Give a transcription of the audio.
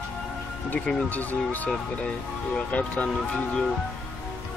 Documents igu save garay iyo qaybtan video.